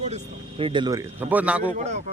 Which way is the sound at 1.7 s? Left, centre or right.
Right.